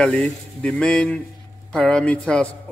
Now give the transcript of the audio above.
The main parameters.